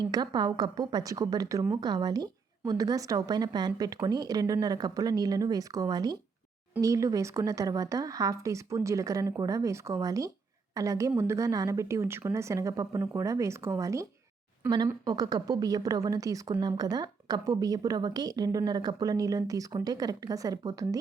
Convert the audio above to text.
ఇంకా పావు కప్పు పచ్చి కొబ్బరి తురుము కావాలి. ముందుగా స్టవ్ పైన ప్యాన్ పెట్టుకొని 2.5 కప్పుల నీళ్లను వేసుకోవాలి. నీళ్లు వేసుకున్న తర్వాత half tea spoon జీలకర్రను కూడా వేసుకోవాలి. అలాగే ముందుగా నానబెట్టి ఉంచుకున్న శనగపప్పును కూడా వేసుకోవాలి. మనం ఒక కప్పు బియ్యపు రవ్వను తీసుకున్నాం కదా, కప్పు బియ్యపు రవ్వకి 2.5 కప్పుల నీళ్ళను తీసుకుంటే కరెక్ట్గా సరిపోతుంది.